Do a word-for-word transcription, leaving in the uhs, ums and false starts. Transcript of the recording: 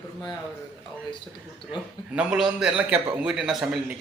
அப்புறமா அவர் அவங்க இஷ்டத்துக்கு கொடுத்துருவாங்க. நம்மள வந்து எல்லாம் கேட்பேன், உங்கள் வீட்டில் என்ன சமையல் இன்னைக்கு?